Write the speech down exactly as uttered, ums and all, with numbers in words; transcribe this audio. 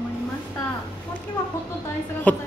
まりました。コーヒーはホットとアイスがございます。